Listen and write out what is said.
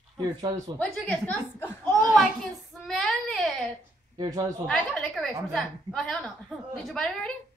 Here, try this one. What'd you get, skunk? Oh, I can smell it. Here, try this one. I got licorice. What's that? Oh, hell no. Did you bite it already?